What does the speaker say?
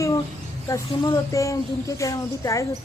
Customer होते हैं जिनके चैनल मोनेटाइज।